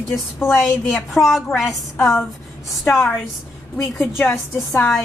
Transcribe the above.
Display the progress of stars, we could just decide.